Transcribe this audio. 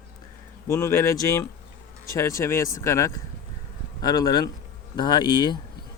Bunu vereceğim çerçeveye sıkarak arıların daha iyi.